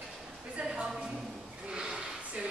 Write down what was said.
Is that helping? So.